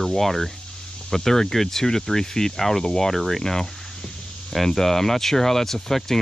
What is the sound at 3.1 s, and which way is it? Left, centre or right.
Speech, centre.